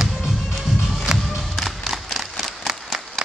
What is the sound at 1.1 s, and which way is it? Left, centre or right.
Crowd, centre.